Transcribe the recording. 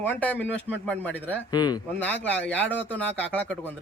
One time investment ಮಾಡಿದ್ರೆ ಒಂದ್ ನಾಲ್ಕು, ಎರಡು ಅಥವಾ ನಾಲ್ಕು ಆಕಳ ಕಟ್ಕೊಂಡ್ರೆ.